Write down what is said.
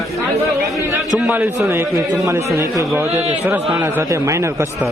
4421, 4421 ભાવ થયો છે. સરસ દાણા સાથે માઇનર કસ્તર.